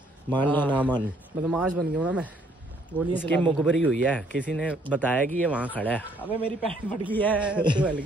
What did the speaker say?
मान या ना मान। बदमाश बन गया हूँ ना मैं। गोलियां इसकी मुखबरी हुई है, किसी ने बताया कि ये वहाँ खड़ा है। अबे मेरी पैंट फट गई है।